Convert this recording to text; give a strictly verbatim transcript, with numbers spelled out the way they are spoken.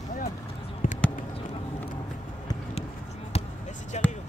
Et si tu arrives.